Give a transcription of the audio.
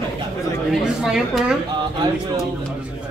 I use my Emperor. I will.